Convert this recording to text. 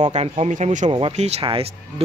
กันเพราะมีท่านผู้ชมบอกว่าพี่ฉาย